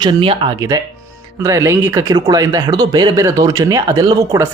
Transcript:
ಆಗಿದೆ. ಅಂದರೆ ಲೈಂಗಿಕ ಕಿರುಕುಳದಿಂದ ಹಿಡಿದು ಬೇರೆ ಬೇರೆ ದೌರ್ಜನ್ಯ ಅದೆಲ್ಲವೂ ಕೂಡ.